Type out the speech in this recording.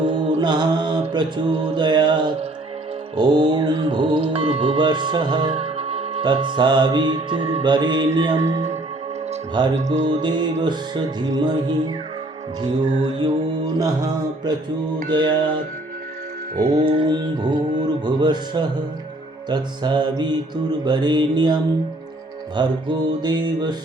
নঃ প্রচোদয়াৎ। ॐ ভূর্ভুবস্বঃ তৎসবিতুর্বরেণ্যं ভর্গো দেবস্য ধীমহি ধিয়ো यो নঃ প্রচোদয়াৎ। ॐ ভূর্ভুবস্বঃ তৎসবিতুর্বরেণ্যं ভর্গো দেবস্য।